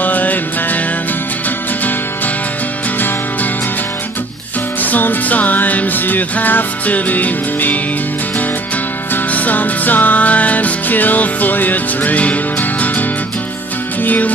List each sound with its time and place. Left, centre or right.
0.0 s music: left
4.8 s music: left
9.1 s music: left
14.0 s music: left